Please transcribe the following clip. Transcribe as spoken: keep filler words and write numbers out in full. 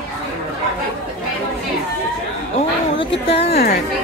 Oh, look at that.